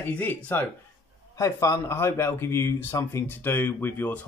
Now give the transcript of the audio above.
That is it. So have fun. I hope that will give you something to do with your time.